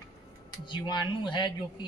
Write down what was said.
जीवाणु है जो कि।